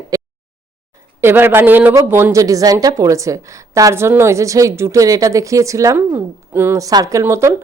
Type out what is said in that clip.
এবার বানিয়ে নেবো বোন যে ডিজাইনটা পড়েছে, তার জন্য ওই যে সেই জুটের এটা দেখিয়েছিলাম সার্কেল মতন।